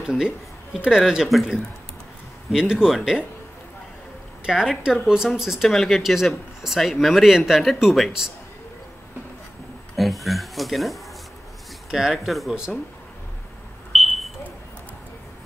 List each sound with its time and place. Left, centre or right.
0.0 s speech: centre
4.5 s speech: centre
9.9 s speech: centre
13.9 s smoke detector: centre